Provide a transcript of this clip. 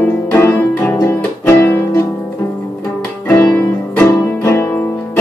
(no speech)